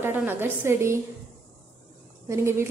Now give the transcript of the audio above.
Potato nuggets ready. இதை நீங்கள் வீட்டில்.